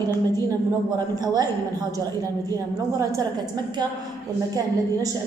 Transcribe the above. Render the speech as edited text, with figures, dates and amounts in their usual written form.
إلى المدينة المنورة، من أوائل من هاجر إلى المدينة المنورة، تركت مكة والمكان الذي نشأت.